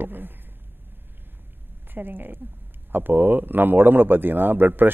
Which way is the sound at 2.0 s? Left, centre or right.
Right.